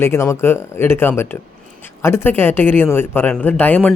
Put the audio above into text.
നമുക്ക് എടുക്കാൻ പറ്റും. അടുത്ത കാറ്റഗറി എന്ന് പറയുന്നത് ഡയമണ്ട്.